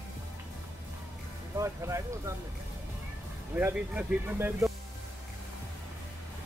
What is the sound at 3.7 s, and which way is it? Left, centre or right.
Speech, centre.